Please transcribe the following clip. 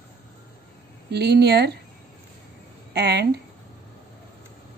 Linear and